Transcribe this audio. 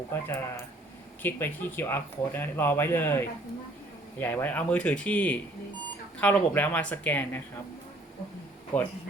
ก็จะคลิกไปที่ QR code นะรอไว้เลย ขยายไว้เอามือถือที่ เข้าระบบแล้วมาสแกนนะครับ กด